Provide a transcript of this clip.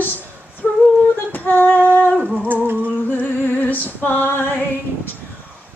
Through the perilous fight.